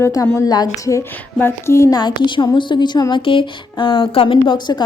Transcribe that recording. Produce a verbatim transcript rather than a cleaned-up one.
কেমন লাগছে বা কি না কি সমস্ত কিছু আমাকে কমেন্ট বক্সে।